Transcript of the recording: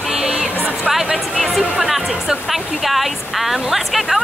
Be a subscriber, to be a super fanatic. So thank you guys, and let's get going.